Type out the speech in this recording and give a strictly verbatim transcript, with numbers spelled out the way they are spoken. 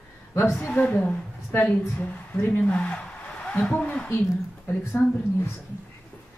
Во все года, столетия, времена мы помним имя Александр Невский.